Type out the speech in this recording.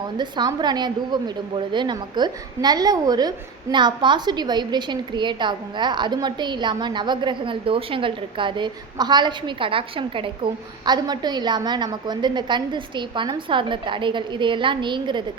வந்து சாம்பிராணியாக தூபம் இடும் பொழுது நமக்கு நல்ல ஒரு positive vibration create ஆகுங்க. அது மட்டும் இல்லாமல் நவகிரகங்கள் தோஷங்கள் இருக்காது, மகாலட்சுமி கடாட்சம் கிடைக்கும். அது மட்டும் இல்லாமல் நமக்கு வந்து இந்த கண் திருஷ்டி, பணம் சார்ந்த தடைகள் இதையெல்லாம் நீங்கிறதுக்கு.